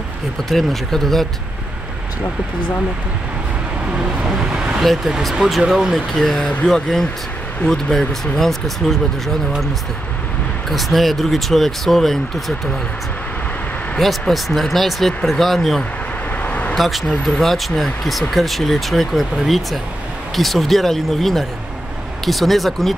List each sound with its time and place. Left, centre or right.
0.5 s speech: centre
3.9 s speech: centre
4.7 s speech: centre
10.7 s speech: centre
13.9 s speech: centre
16.4 s vehicle: left
16.7 s speech: centre